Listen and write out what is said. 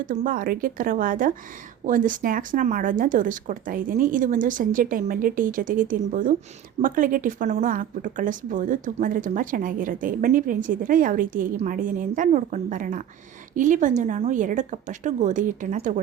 ತುಂಬ ಆರೋಗ್ಯಕರವಾದ ಒಂದು ಸ್ನ್ಯಾಕ್ಸ್ನ ಮಾಡೋದನ್ನ ತೋರಿಸ್ಕೊಡ್ತಾ ಇದ್ದೀನಿ. ಇದು ಒಂದು ಸಂಜೆ ಟೈಮಲ್ಲಿ ಟೀ ಜೊತೆಗೆ ತಿನ್ಬೋದು, ಮಕ್ಕಳಿಗೆ ಟಿಫನ್ಗಳು ಹಾಕ್ಬಿಟ್ಟು ಕಳಿಸ್ಬೋದು. ತುಂಬ ಅಂದರೆ ತುಂಬ ಚೆನ್ನಾಗಿರುತ್ತೆ. ಬನ್ನಿ ಫ್ರೆಂಡ್ಸ್, ಇದನ್ನು ಯಾವ ರೀತಿಯಾಗಿ ಮಾಡಿದ್ದೀನಿ ಅಂತ ನೋಡ್ಕೊಂಡು ಬರೋಣ. ಇಲ್ಲಿ ಬಂದು ನಾನು 2 ಕಪ್ಪಷ್ಟು ಗೋಧಿ ಹಿಟ್ಟನ್ನು.